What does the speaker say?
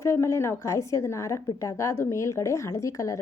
ಫ್ಲೇಮಲ್ಲೇ ನಾವು ಕಾಯಿಸಿ ಅದನ್ನು ಆರಕ್ಕೆ ಬಿಟ್ಟಾಗ ಅದು ಮೇಲ್ಗಡೆ ಹಳದಿ ಕಲರ್.